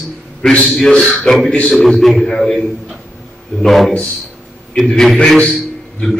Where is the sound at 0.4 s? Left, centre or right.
Centre.